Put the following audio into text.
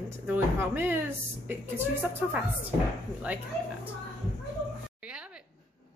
The only problem is it gets used up so fast. We like having that. There you have it.